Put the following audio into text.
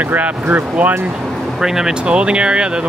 Grab group one, bring them into the holding area. They're the